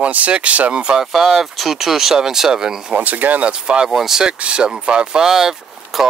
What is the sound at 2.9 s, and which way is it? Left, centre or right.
Speech, right.